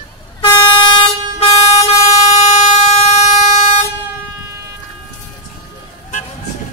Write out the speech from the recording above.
(no speech)